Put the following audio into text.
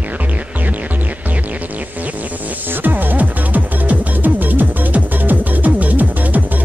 (no speech)